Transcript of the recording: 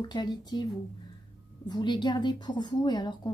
Qualités, vous les gardez pour vous, et alors